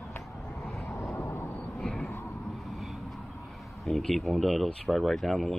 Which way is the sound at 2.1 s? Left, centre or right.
Left.